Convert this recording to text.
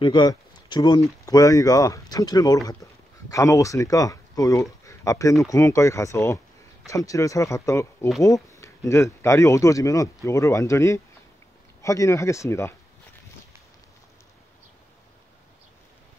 그러니까 주변 고양이가 참치를 먹으러 갔다 다 먹었으니까 또 요 앞에 있는 구멍가게 가서 참치를 사러 갔다 오고, 이제 날이 어두워지면은 요거를 완전히 확인을 하겠습니다.